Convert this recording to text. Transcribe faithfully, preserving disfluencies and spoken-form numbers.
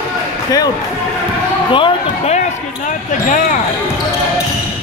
Caleb, guard the basket, not the guy.